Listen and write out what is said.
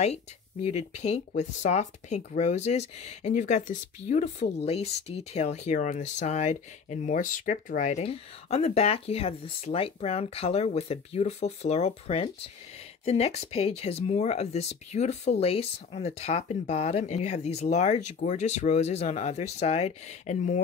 Light muted pink with soft pink roses, and you've got this beautiful lace detail here on the side and more script writing. On the back, you have this light brown color with a beautiful floral print. The next page has more of this beautiful lace on the top and bottom, and you have these large, gorgeous roses on either side and more.